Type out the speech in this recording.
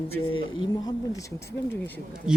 이제 이모 한 분도 지금 투병 중이시거든요.